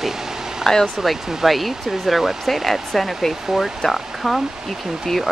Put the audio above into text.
I also like to invite you to visit our website at santafeford.com. You can view our